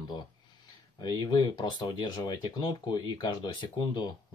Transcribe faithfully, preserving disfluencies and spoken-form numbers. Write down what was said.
И вы просто удерживаете кнопку, и каждую секунду.